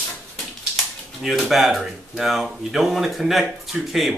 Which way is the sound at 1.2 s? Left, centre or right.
Centre.